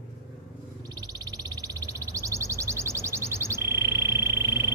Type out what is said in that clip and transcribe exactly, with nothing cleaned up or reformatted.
(no speech)